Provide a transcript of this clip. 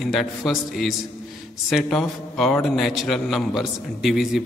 In that first is set of odd natural numbers divisible.